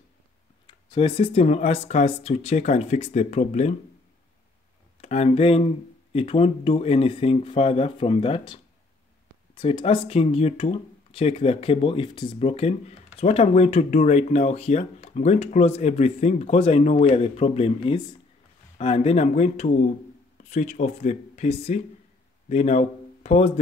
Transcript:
So the system will ask us to check and fix the problem, and then it won't do anything further from that. So it's asking you to check the cable if it is broken. So what I'm going to do right now here, I'm going to close everything because I know where the problem is, and then I'm going to switch off the PC. Then I'll pause the